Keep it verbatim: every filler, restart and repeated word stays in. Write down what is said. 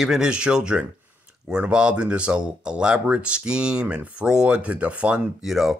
Even his children were involved in this elaborate scheme and fraud to defund, you know,